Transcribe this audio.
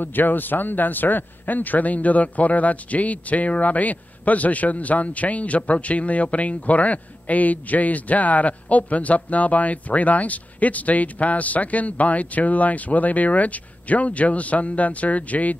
Joe Sundancer, and trailing to the quarter, that's GT Robbie. Positions unchanged, approaching the opening quarter. AJ's Dad opens up now by 3 lengths. It's stage past second by 2 lengths. Will he be rich? JoJo Sundancer, G.